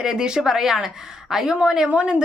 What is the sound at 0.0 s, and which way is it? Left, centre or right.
A woman's voice, centre.